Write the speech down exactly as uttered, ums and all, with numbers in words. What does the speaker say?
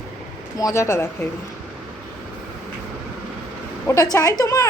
মজাটা দেখো এবার। ওটা চাই তোমার?